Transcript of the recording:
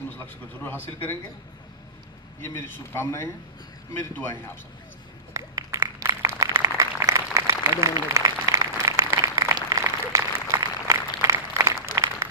उस लक्ष्य को जरूर हासिल करेंगे। ये मेरी शुभकामनाएं हैं, मेरी दुआएं हैं आप सब।